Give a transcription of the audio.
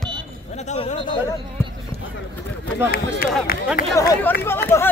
Buena, Tavo, buena, Tavo.